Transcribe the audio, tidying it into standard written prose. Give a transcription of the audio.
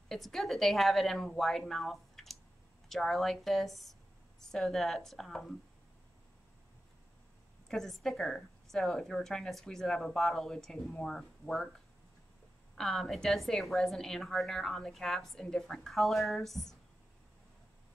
It's good that they have it in wide mouth jar like this so that, because it's thicker. So if you were trying to squeeze it out of a bottle, it would take more work. It does say resin and hardener on the caps in different colors.